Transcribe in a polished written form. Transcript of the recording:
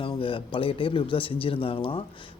அவங்க பழைய டைப்பில் இப்படி தான் செஞ்சுருந்தாங்களாம்.